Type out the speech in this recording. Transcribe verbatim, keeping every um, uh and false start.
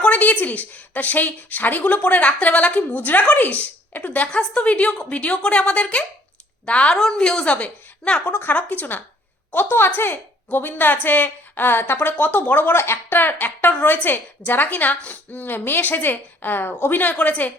করে দিয়েছিলিস, তা সেই শাড়িগুলো পরে রাত্রেবেলা কি মুজরা করিস? একটু দেখাস তো ভিডিও ভিডিও করে আমাদেরকে, দারুণ ভিউজ হবে। না, কোনো খারাপ কিছু না। কত আছে, গোবিন্দা আছে, তারপরে কত বড় বড় অ্যাক্টার অ্যাক্টর রয়েছে যারা কিনা মেয়ে সেজে অভিনয় করেছে।